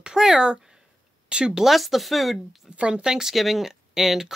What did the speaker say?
Prayer to bless the food from Thanksgiving and